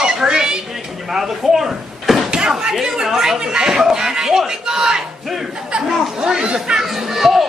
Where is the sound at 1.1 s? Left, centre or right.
Centre.